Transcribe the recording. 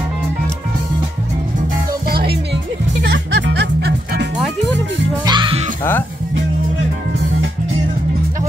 Stop miming. Why do you want to be drunk? Huh?